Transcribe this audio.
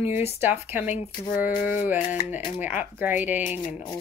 New stuff coming through, and we're upgrading and all.